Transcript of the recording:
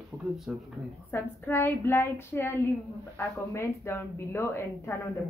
Forget to subscribe. Subscribe, like, share, leave a comment down below and turn on the